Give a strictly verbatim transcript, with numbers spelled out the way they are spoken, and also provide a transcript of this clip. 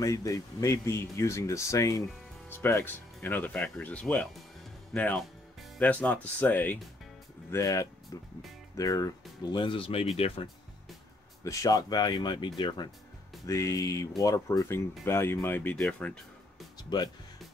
May, they may be using the same specs in other factories as well. Now, that's not to say that the, their the lenses may be different, the shock value might be different, the waterproofing value might be different, but